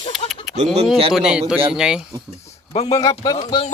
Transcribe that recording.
เบิ่งเบิ่งแขน ตัวนี้ ตัวนี้ใหญ่ เบิ่งเบิ่งครับ เบิ่งเบิ่ง